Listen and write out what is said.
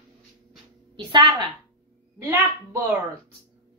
Pizarra. Blackboard.